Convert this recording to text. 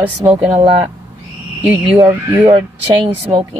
Smoking a lot. You are chain smoking.